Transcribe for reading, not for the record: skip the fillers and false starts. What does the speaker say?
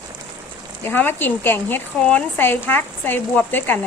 เดี๋ยวเฮามากิ๋นแก๋งเห็ดโคนใส่ผักใส่บวบตวยกั๋นน